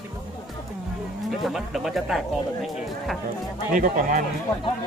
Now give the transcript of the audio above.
แล้วเดี๋ยวมันจะแตกกอแบบนี้เอง ค่ะ นี่ก็ประมาณ